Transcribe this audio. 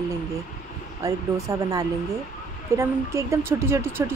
लेंगे और एक डोसा बना लेंगे। फिर हम उनके एकदम छोटी छोटी छोटी।